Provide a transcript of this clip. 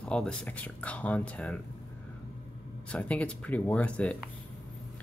All this extra content. So I think it's pretty worth it.